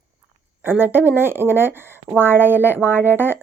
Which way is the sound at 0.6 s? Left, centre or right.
Right.